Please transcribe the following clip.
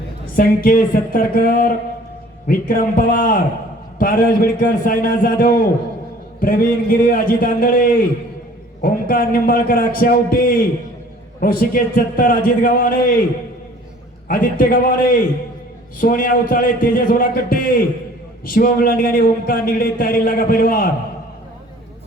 संकेत सत्तरकर, विक्रम पवार, पारस बिडकर, साईनाथ जाधव, प्रवीण गिरी, अजित आंधळे, ओंकार निंबाळकर, अक्षय आवटे, ऋषिकेश सत्तर, अजित गव्हाणे, आदित्य गव्हाणे, सोनिया उचाळे, तेजस ओलाकट्टे, शिवम लांडगे आणि ओंकार निगडे. तयारी लागा पैलवान.